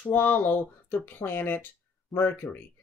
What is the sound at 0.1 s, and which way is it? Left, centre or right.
Speech, left.